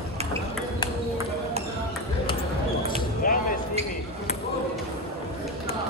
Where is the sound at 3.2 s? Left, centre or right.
Left.